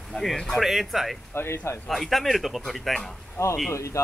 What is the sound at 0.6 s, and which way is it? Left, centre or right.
Speech, centre.